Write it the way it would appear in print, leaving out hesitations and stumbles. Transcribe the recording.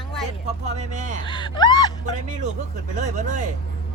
เซ็ตพ่อพ่อแม่แม่ บ่ได้ไม่รู้ก็ขึ้นไปเลยเบิดเลย